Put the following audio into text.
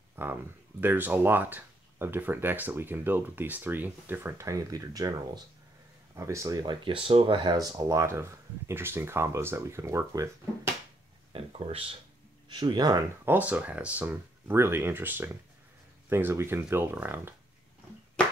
There's a lot of different decks that we can build with these three different Tiny Leader Generals. Obviously, like Yasova has a lot of interesting combos that we can work with. And of course, Shu Yan also has some really interesting things that we can build around.